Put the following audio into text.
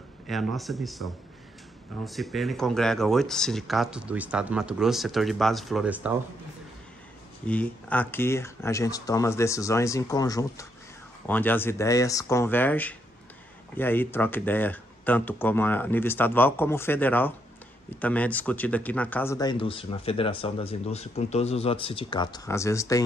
É a nossa missão. Então, o CIPENE congrega 8 sindicatos do estado do Mato Grosso, setor de base florestal. E aqui a gente toma as decisões em conjunto, onde as ideias convergem e aí troca ideia tanto como a nível estadual como federal. E também é discutido aqui na Casa da Indústria, na Federação das Indústrias, com todos os outros sindicatos. Às vezes tem